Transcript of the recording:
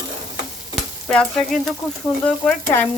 পেঁয়াজটা কিন্তু খুব সুন্দর করে টাইম।